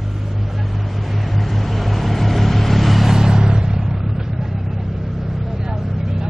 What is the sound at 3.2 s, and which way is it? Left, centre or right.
Vehicle, centre.